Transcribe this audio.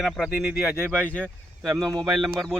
એના પ્રતિનિધિ અજયભાઈ છે, તો એમનો મોબાઈલ નંબર બોલ.